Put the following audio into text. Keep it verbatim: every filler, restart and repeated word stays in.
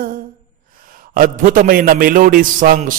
అద్భుతమైన melody song.